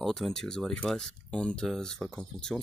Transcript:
Autoventil, soweit ich weiß. Und es ist vollkommen funktionsfähig.